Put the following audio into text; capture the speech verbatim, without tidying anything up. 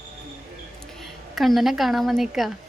കണ്ണനെ കാണാൻ വന്നേക്കാ.